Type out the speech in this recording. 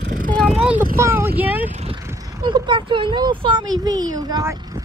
Hey, I'm on the farm again. Welcome back to another farming video, guys.